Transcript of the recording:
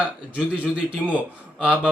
જુદી જુદી ટીમો આ.